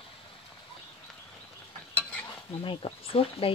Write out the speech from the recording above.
หน่อไม้ก็สุกได้